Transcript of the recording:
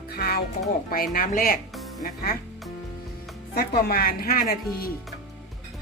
คาวเขาออกไปน้ำแรกนะคะ สักประมาณ 5 นาที